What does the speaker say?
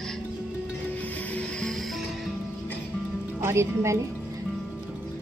और ये मैंने।